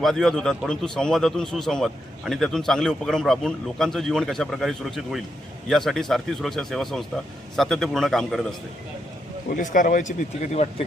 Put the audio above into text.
वादविवाद होतात, परंतु संवादातून सुसंवाद आणि त्यातून चांगले उपक्रम राबवून लोकांचं जीवन कशाप्रकारे सुरक्षित होईल यासाठी सारथी सुरक्षा सेवा संस्था सातत्यपूर्ण काम करत असते. पोलीस कारवाईची भीती कधी वाटते?